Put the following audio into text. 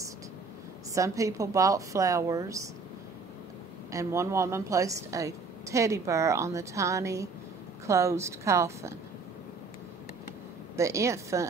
Some people bought flowers, and one woman placed a teddy bear on the tiny closed coffin. The infant